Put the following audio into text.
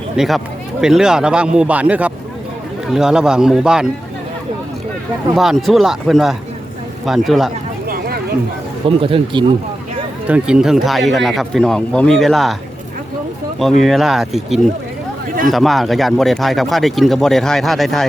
นี่ครับ เป็นเรือระหว่างหมู่บ้านเด้อครับ เรือระหว่างหมู่บ้าน บ้านสุละเพิ่นว่า บ้านสุละ ผมก็เทิงกิน เทิงกินเทิงไทยกันนะครับพี่น้องบ่มีเวลา บ่มีเวลาที่กิน ถ้ามาก็ย่านบ่ได้ทายครับข้าได้กินก็บ่ได้ทายถ้าได้ทาย